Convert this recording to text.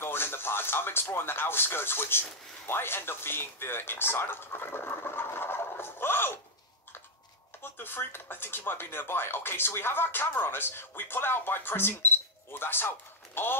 Going in the park. I'm exploring the outskirts, which might end up being the inside of... Oh! What the freak? I think he might be nearby. Okay, so we have our camera on us. We pull it out by pressing... Well, that's how... Oh!